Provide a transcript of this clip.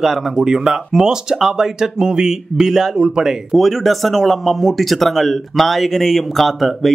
കാരണം കൂടിയുണ്ട്. Most awaited movie Bilal ഉൾപ്പെടെ ഒരു ഡസനോളം മമ്മൂട്ടി ചിത്രങ്ങൾ നായകനെയും കാത്ത്.